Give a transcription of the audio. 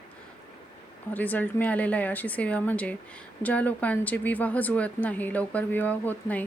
Result मिळालेला आहे. अशी सेवा म्हणजे ज्या लोकांचे विवाह जुळत नाही, लवकर विवाह होत नाही.